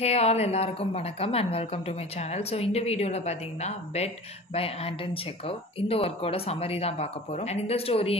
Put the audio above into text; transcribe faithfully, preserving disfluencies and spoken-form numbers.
Hey all, எல்லாருக்கும் வணக்கம் and welcome to my channel. So இந்த வீடியோவில் பார்த்தீங்கன்னா பெட் பை ஆண்டன் செக்கவ் இந்த ஒர்க்கோட சம்மரி தான் பார்க்க போகிறோம். அண்ட் இந்த ஸ்டோரி.